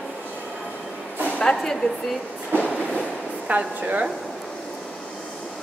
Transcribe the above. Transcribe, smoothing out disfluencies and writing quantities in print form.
Batya Gazit sculpture.